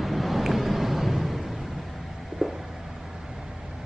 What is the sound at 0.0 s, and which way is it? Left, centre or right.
Vehicle, centre.